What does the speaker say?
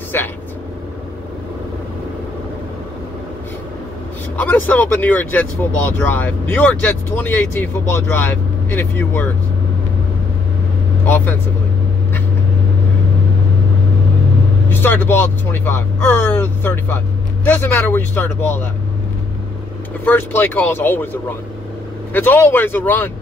Sacked. I'm going to sum up a New York Jets football drive. New York Jets 2018 football drive in a few words. Offensively. You start the ball at the 25 or the 35. Doesn't matter where you start the ball at. The first play call is always a run. It's always a run.